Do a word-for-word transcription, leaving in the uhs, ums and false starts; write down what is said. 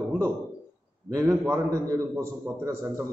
ఉండవు. మేమేం క్వారంటైన్ చేయడం కోసం కొత్తగా సెంటర్లు.